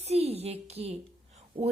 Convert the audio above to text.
Які.